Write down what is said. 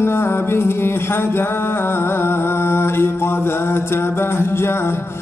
به حدائق ذات بهجة.